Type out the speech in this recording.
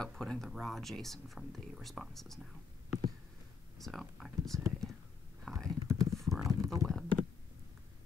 Outputting the raw JSON from the responses now. So I can say hi from the web.